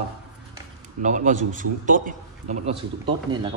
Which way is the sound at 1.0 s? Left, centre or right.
Right.